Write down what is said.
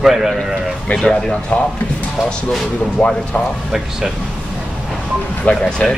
Right. Maybe add it on top, if possible, a little wider top. Like you said. Like I said.